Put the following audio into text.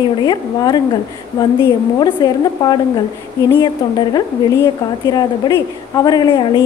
உடையர் வாருங்கள், வந்து எம்மோடு சேர்ந்து பாடுங்கள். இனிய தொண்டர்கள் வெளியே காத்திராதபடி அவர்களை.